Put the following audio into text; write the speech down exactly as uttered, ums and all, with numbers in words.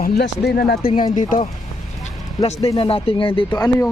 Last day na natin ngayon dito. Last day na natin ngayon dito. Ano yung